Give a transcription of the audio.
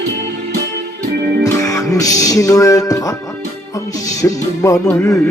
당신을 당신만을.